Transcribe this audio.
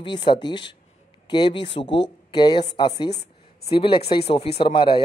V Satheesh, KV Sugu, KS Azeez, civil excise ഓഫീസർമാരായ.